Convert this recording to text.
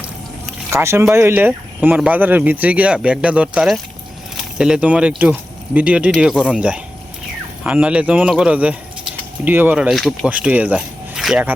কাশেম ভাই হইলে তোমার বাজারের ভিতরে গিয়া ব্যাগটা ধরতারে, তাহলে তোমার একটু ভিডিও টিডিও করন যায়, আর নাহলে তো মনে করো যে ভিডিও করাটাই খুব কষ্ট হয়ে যায় এক।